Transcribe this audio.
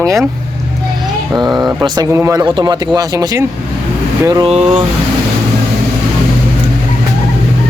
Yan. First time kong gumawa ng automatic washing machine. Pero